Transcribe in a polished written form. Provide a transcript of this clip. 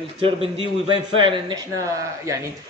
التوربين دي ويبين فعلا ان إحنا يعني.